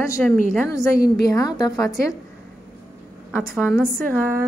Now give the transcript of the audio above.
جميلة نزين بها دفاتر أطفالنا الصغار.